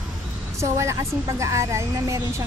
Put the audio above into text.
So, wala kasing pag-aaral na meron siyang